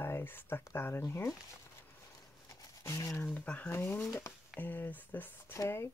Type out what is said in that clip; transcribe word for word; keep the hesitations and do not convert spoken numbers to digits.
I stuck that in here. And behind is this tag.